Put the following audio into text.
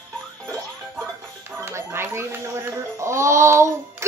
Like migrating or whatever. Oh.